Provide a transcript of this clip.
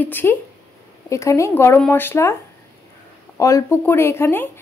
দিচ্ছি এখানে গরম মশলা অল্প করে এখানে।